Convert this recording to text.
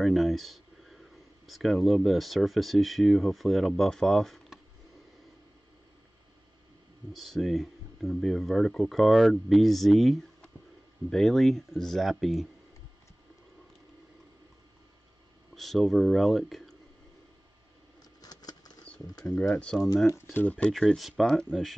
Very nice. It's got a little bit of surface issue. Hopefully that'll buff off. Let's see. Going to be a vertical card. BZ. Bailey Zappe. Silver relic. So congrats on that to the Patriots spot. That should